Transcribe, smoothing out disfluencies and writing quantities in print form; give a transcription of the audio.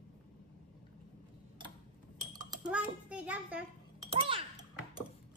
One stage after.